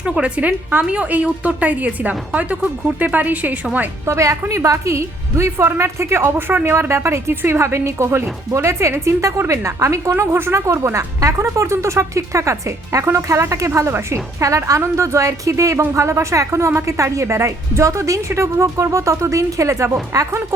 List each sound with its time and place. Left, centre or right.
0.0 s a woman's voice: right
4.0 s speech: right
6.3 s speech: right
6.7 s speech: right
16.0 s speech: right